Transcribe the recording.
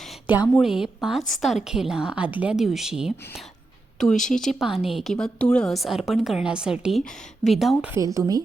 त्यामुळे 5 तारखेला आदल्या दिवशी तुळशीची पाने किंवा तुळस अर्पण करण्यासाठी विदाऊट फेल तुम्ही.